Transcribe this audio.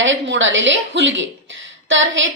आहेत मोड आलेले हुलगे. तर हे